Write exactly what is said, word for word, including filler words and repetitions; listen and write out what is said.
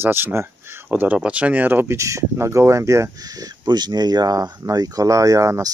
Zacznę odrobaczenie robić na gołębie, później ja na Ikolaja, na